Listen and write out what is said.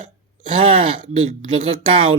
5 1 แล้วก็ 9